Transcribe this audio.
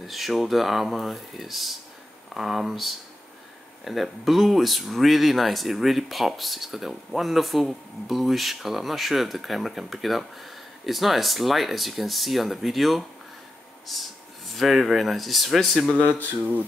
His shoulder armor, his arms, and that blue is really nice. It really pops. It's got that wonderful bluish color. I'm not sure if the camera can pick it up. It's not as light as you can see on the video. It's very, very nice. It's very similar to